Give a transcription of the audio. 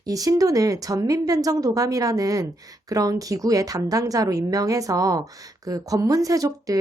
이 신돈을 전민변정도감이라는 그런 기구의 담당자로 임명해서 그 권문세족들